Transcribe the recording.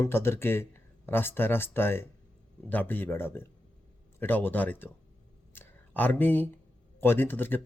তাদেরকে রাস্তায় রাস্তায় দাবড়িয়ে বেড়াবে, এটা অবধারিত। আর্মি কয়দিন তাদেরকে